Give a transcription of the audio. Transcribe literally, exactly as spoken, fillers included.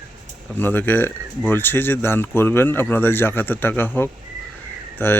আপনাদেরকে বলছি যে দান করবেন, আপনাদের জাকাতের টাকা হোক। তাই।